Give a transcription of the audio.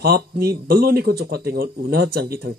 Papni biloniko jokatengon una janggi.